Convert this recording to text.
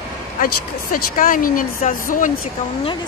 С очками нельзя, с зонтиком. У меня